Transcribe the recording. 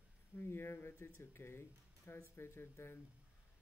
Yeah, but it's okay. That's better than.